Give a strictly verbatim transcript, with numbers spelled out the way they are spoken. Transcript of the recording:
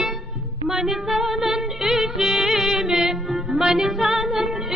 Manisa'nın üzümü, Manisa'nın.